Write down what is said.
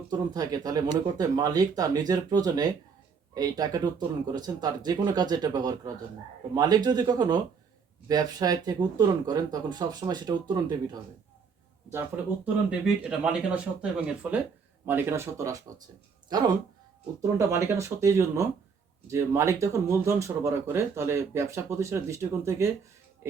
উত্তোলন থাকে, তাহলে মনে করতে হয় মালিক তার নিজের প্রয়োজনে এই টাকাটা উত্তোলন করেছেন তার যে কোনো কাজে এটা ব্যবহার করার জন্য। তো মালিক যদি কখনো ব্যবসায় থেকে উত্তোলন করেন, তখন সবসময় সেটা উত্তোলন ডেবিট হবে, যার ফলে উত্তোলন ডেবিট এটা মালিকানা সত্ত্ব এবং এর ফলে মালিকানা সত্ত্ব হ্রাস পাচ্ছে। কারণ উত্তোলনটা মালিকানা সত্ত্ব এই জন্য যে মালিক যখন মূলধন সরবরাহ করে, তাহলে ব্যবসা প্রতিষ্ঠানের দৃষ্টিকোণ থেকে।